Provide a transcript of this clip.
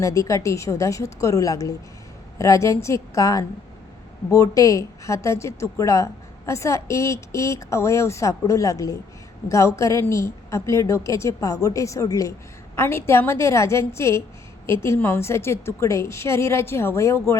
नदीकाठी शोधाशोध करू लागले. राजांचे कान, बोटे, हाताचे तुकडा असा एक एक अवयव सापडू लागले. गावकऱ्यांनी आपले डोक्याचे पागोटे सोडले आणि त्यामध्ये राजांचे येथील मांसाचे तुकडे, शरीराचे अवयव गोळा.